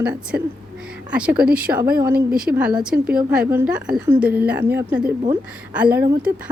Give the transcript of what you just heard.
আছেন? আশা করি সবাই অনেক বেশি ভালো আছেন প্রিয় ভাই বোনরা। আলহামদুলিল্লাহ, আমি আপনাদের বোন আল্লাহর রহমতে।